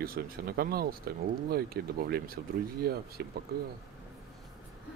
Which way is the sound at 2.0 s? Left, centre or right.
Right.